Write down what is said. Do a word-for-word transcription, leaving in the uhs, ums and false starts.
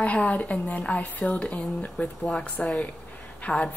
I had, and then I filled in with blocks that I had.